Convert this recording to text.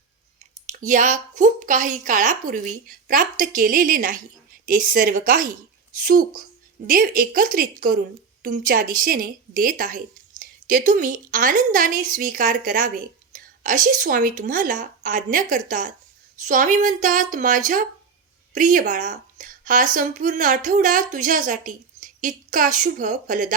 या खूप काही काळापूर्वी प्राप्त केलेले नाही. ते सर्व काही सुख देव एकत्रित करून तुमच्या दिशेने देत आहेत. ते तुम्ही आनंदाने स्वीकार करावे अशी स्वामी तुम्हाला आज्ञा करतात. स्वामी म्हणतात, माझ्या प्रिय बाळा, हा संपूर्ण आठवडा तुझ्यासाठी इतका शुभ फलदायी.